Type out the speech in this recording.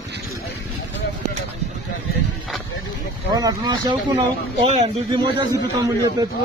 Ona tunawasha huku na huku. Oya, nduthi moja si tukamulie petroli.